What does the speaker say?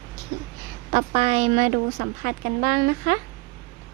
ต่อไปมาดูสัมผัสกันบ้างนะคะ